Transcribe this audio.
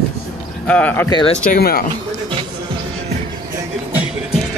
Okay, let's check them out.